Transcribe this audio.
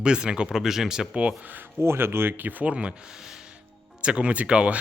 Бистренько пробіжимося по огляду, які форми. Це кому цікаво.